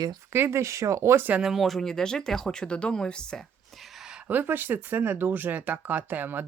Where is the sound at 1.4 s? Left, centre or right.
Centre.